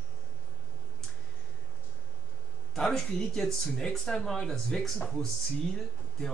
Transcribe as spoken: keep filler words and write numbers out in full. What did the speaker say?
Dadurch geriet jetzt zunächst einmal das Wechselkursziel der